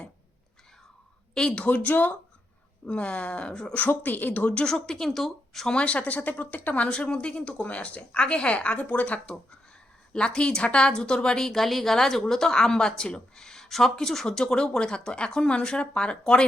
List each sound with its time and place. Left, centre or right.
1.3 s a woman's voice: centre
1.7 s speech: left
3.8 s a woman's voice: left; by 5.7 s centre
5.7 s a woman's voice: left